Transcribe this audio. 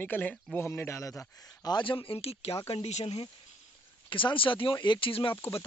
Chemical है वो हमने डाला था। आज हम इनकी क्या कंडीशन है किसान साथियों, एक चीज़ मैं आपको बता।